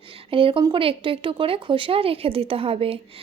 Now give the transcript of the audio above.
আর এরকম করে একটু একটু করে খোসা রেখে দিতে হবে।